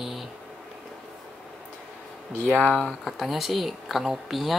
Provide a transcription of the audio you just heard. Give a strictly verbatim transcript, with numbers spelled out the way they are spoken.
Dia katanya sih kanopinya.